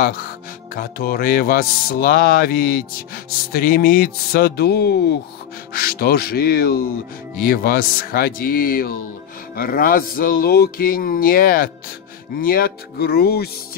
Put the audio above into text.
Которые восславить стремится дух, что жил и восходил. Разлуки нет, нет грусти.